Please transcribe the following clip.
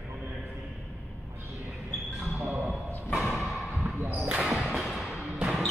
Yeah.